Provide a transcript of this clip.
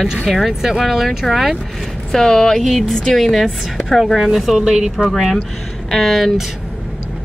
Bunch of parents that want to learn to ride. So he's doing this program, this old lady program, and